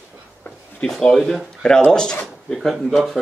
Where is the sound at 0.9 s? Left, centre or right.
Centre.